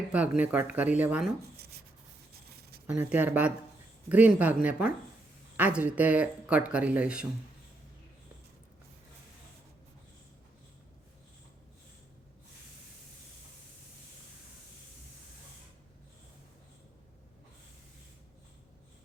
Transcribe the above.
ભાગને કટ કરી લેવાનો અને ત્યારબાદ ગ્રીન ભાગને પણ આ જ રીતે કટ કરી લઈશું.